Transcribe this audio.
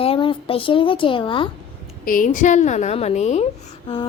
ఏమైనా స్పెషల్గా చేయవా? ఏం చేయాలి నానా మనీ?